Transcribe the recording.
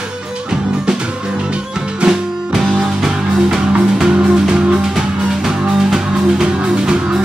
(no speech)